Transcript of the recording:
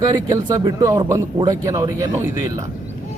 ಸರ್ಕಾರಿ ಕೆಲಸ ಬಿಟ್ಟು ಅವ್ರು ಬಂದು ಕೂಡಕ್ಕೇನು ಅವರಿಗೇನು ಇದು ಇಲ್ಲ.